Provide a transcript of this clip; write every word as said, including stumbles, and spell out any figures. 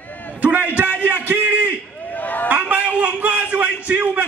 Tunahitaji akili ambayo uongozi wa nchi hii ume